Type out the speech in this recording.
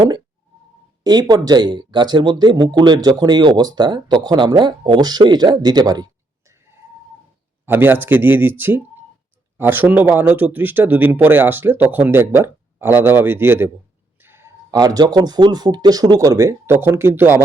এই পর্যায়ে গাছের মধ্যে মুকুলের যখন এই অবস্থা, তখন আমরা অবশ্যই এটা দিতে পারি। আমি আজকে দিয়ে দিচ্ছি। আর 05234টা দুদিন পরে আসলে তখন একবার আলাদাভাবে দিয়ে দেব। আর যখন ফুল ফুটতে শুরু করবে তখন কিন্তু।